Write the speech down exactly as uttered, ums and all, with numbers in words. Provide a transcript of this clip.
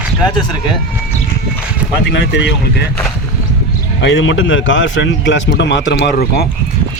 Scratches இருக்குது, பார்த்தீங்கன்னாலே தெரியும் உங்களுக்கு. இது மட்டும் இந்த car front class மட்டும் மாற்றுற மாதிரி இருக்கும்.